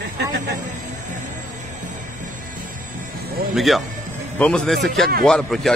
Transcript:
Miguel, vamos nesse aqui agora, porque a